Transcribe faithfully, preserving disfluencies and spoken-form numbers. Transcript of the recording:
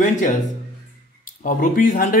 Debentures of rupees hundred.